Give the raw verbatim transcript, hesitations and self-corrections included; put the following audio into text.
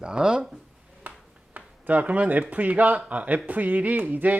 자, 그러면 에프이가 아, 에프일이 이제.